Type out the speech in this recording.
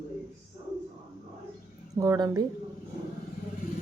ಗೋಡಂಬಿ.